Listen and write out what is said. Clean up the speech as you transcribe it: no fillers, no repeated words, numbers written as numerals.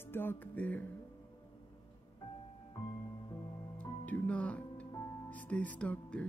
Stuck there. Do not stay stuck there.